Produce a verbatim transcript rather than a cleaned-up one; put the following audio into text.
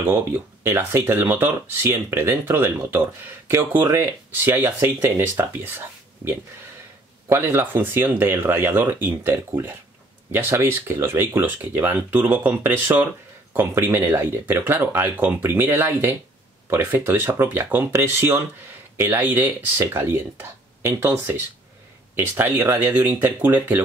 Algo obvio, el aceite del motor siempre dentro del motor. ¿Qué ocurre si hay aceite en esta pieza? Bien, ¿cuál es la función del radiador intercooler? Ya sabéis que los vehículos que llevan turbocompresor comprimen el aire, pero claro, al comprimir el aire, por efecto de esa propia compresión, el aire se calienta. Entonces, está el radiador intercooler que lo